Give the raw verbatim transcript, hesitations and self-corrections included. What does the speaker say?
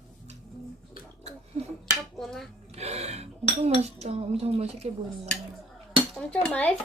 쳤구나. 엄청 맛있다. 엄청 맛있게 보인다. 엄청 맛있어.